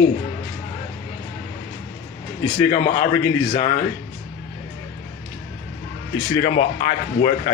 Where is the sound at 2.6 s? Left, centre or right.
Left.